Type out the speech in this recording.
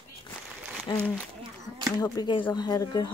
And I hope you guys all had a good